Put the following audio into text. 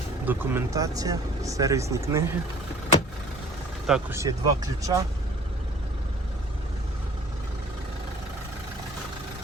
Документація, сервісні книги. Також є два ключа.